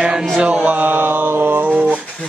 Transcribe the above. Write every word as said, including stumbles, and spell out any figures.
Angelo.